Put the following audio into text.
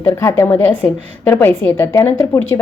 तर खात्यामध्ये असेल तर पैसे येतात. त्यानंतर पुढची.